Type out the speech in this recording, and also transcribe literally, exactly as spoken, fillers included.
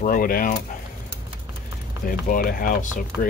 Throw it out. They had bought a house, upgraded.